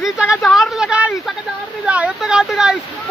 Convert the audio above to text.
ഈ ചക്ക ചാടുന്നില്ല ഗൈസ്, ചക്ക ചാടുന്നില്ല. എന്ത് കാട്ട് ഗൈസ്?